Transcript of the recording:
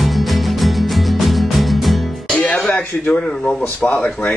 Do you ever actually do it in a normal spot, like laying